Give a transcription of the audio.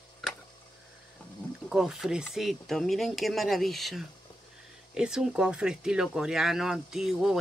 Cofrecito, miren qué maravilla. Es un cofre estilo coreano, antiguo.